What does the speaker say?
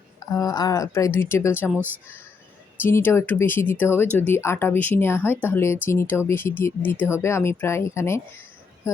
প্রায় 2 টেবিল চামচ। চিনিটাও একটু বেশি দিতে হবে, যদি আটা বেশি নেওয়া হয় তাহলে চিনিটাও বেশি দিতে হবে। আমি প্রায় এখানে